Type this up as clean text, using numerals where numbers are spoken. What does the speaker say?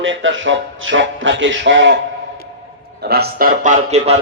একটা শখ থাকে, শখ। রাস্তার পার্কে।